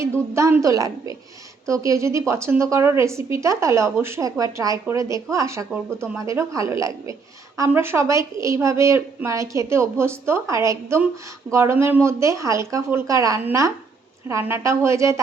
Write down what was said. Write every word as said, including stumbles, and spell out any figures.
দুর্দান্ত লাগবে। তো কেউ যদি পছন্দ করো রেসিপিটা, তাহলে অবশ্যই একবার ট্রাই করে দেখো, আশা করব তোমাদেরও ভালো লাগবে। আমরা সবাই এইভাবে মানে খেতে অভ্যস্ত, আর একদম গরমের মধ্যে হালকা ফুলকা রান্না, রান্নাটা হয়ে যায়।